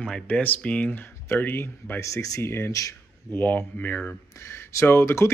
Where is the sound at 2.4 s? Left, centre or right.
Left.